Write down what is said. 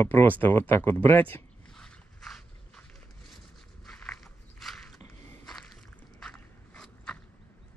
Просто вот так вот брать.